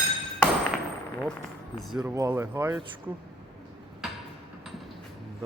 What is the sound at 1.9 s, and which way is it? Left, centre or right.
Speech, centre.